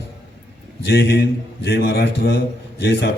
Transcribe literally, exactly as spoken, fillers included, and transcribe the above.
Jai Hind, Jai Maharashtra, Jai Satara.